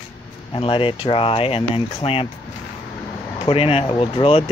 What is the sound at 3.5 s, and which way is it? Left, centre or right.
Speech, left.